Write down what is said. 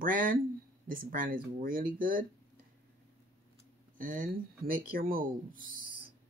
Brand. This brand is really good. And make your molds.